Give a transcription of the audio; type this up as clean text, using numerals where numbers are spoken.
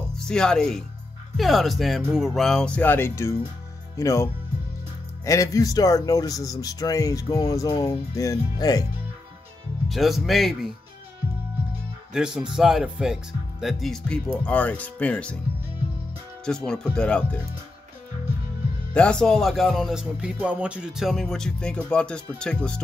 See how they, you understand, move around, see how they do, you know. And if you start noticing some strange goings on, then hey, just maybe there's some side effects that these people are experiencing. Just want to put that out there. That's all I got on this one, people. I want you to tell me what you think about this particular story.